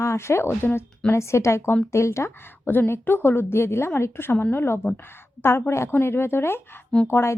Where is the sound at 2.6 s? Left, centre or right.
Left.